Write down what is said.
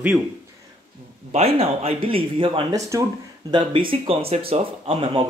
View. By now, I believe you have understood the basic concepts of a mammogram.